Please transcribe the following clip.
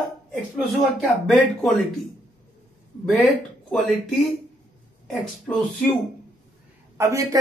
Explosive का क्या? Bad quality, bad quality explosive. अब ये।